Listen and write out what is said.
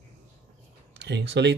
Okay, so later.